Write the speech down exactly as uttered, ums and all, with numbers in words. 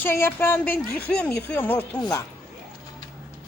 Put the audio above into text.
Sen yaprağını ben yıkıyorum yıkıyorum hortumla.